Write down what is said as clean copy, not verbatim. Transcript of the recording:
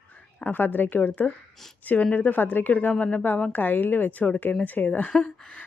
ആ ഭദ്രയ്ക്ക് കൊടുത്തു. ശിവന്റെ അടുത്ത് ഭദ്രയ്ക്ക് കൊടുക്കാൻ പറഞ്ഞപ്പോൾ അവൻ കയ്യിൽ വെച്ച് കൊടുക്കുകയാണ് ചെയ്തത്.